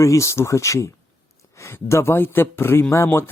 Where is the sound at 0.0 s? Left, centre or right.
Left.